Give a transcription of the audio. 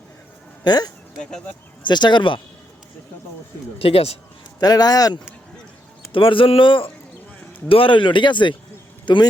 হ্যাঁ, চেষ্টা করবা, ঠিক আছে। তাহলে রায়হান, তোমার জন্য দোয়া রইলো, ঠিক আছে? তুমি।